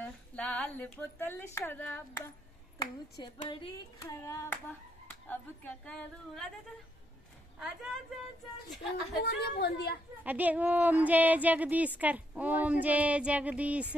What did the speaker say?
लाल बोतल शराबा तुझे बड़ी खराबा, अब क्या करूं। आजा आजा आजा आजा। फोन दिया। अरे ओम जय जगदीश कर, ओम जय जगदीश।